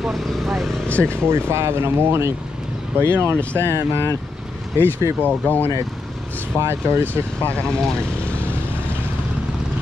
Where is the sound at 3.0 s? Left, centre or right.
Right.